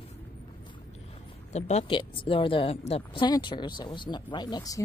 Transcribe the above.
The buckets, or the planters that was right next to